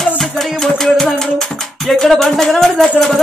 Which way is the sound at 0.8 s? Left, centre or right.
Centre.